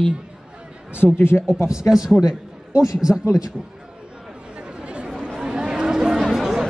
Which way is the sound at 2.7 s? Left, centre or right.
Centre.